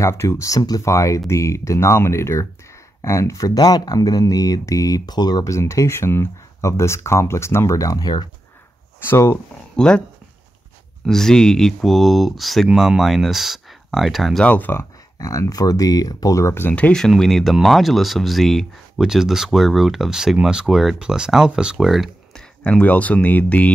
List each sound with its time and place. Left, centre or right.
0.0 s speech: left
0.6 s speech: left
0.8 s speech: left
5.4 s speech: left
9.0 s speech: left
9.8 s speech: centre
11.1 s speech: centre
14.4 s speech: left
15.1 s speech: left
17.1 s speech: centre
22.6 s speech: centre